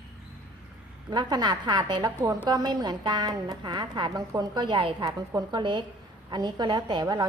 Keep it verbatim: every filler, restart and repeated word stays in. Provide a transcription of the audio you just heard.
ลักษณะถาดแต่ละคนก็ไม่เหมือนกันนะคะ ถาดบางคนก็ใหญ่ถาดบางคนก็เล็ก อันนี้ก็แล้วแต่ว่าเรา